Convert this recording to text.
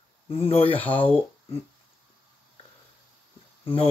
Neuhau.